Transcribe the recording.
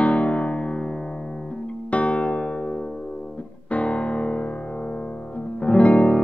(no speech)